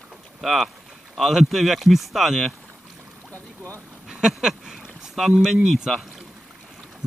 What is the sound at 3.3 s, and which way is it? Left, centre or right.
Boat, right.